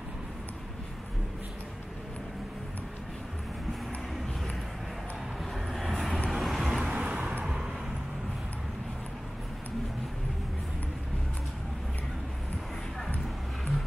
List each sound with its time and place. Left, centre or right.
5.4 s vehicle: centre
6.9 s vehicle: right